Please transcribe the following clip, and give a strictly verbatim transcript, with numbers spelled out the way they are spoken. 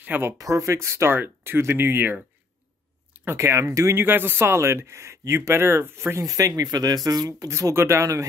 Have a perfect start to the new year. Okay, I'm doing you guys a solid. You better freaking thank me for this. This is, this will go down in the